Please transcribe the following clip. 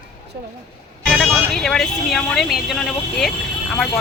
চলো। কেনাকাটা কমপ্লিট, এবার এসেছি মিয়ামোড়ে, মেয়ের জন্য নেবো কেক। আমার।